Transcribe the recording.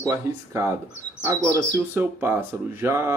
Arriscado. Agora, se o seu pássaro já